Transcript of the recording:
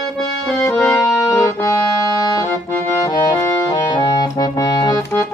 (no speech)